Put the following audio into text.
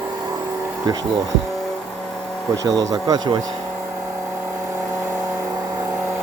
Пішло. Почало закачувати.